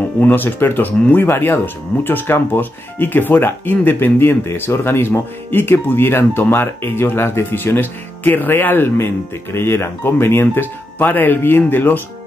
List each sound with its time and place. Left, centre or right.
0.2 s speech: left